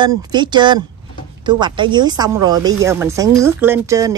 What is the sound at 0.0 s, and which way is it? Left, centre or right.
Speech, centre.